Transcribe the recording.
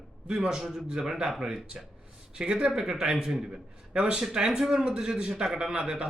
2 মাস সুযোগ দিতে পারেন, এটা আপনার ইচ্ছা। সেক্ষেত্রে আপনি একটা টাইম ফ্রেম দিবেন। এবার সে টাইম ফ্রেমের মধ্যে যদি সে টাকাটা না দেয়, তাহলে।